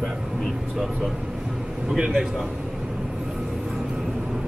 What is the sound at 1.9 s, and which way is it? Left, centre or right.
Speech, centre.